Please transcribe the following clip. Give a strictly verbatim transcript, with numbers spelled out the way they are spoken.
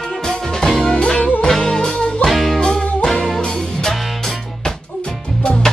Ooh, ooh, ooh.